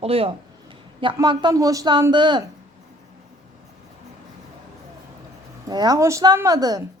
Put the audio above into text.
Oluyor. Yapmaktan hoşlandığın veya hoşlanmadığın.